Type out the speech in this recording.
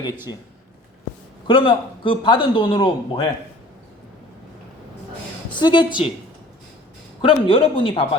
되겠지. 그러면 그 받은 돈으로 뭐 해? 쓰겠지. 그럼 여러분이 봐봐.